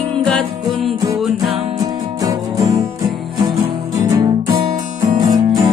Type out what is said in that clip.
Inggat gungunam.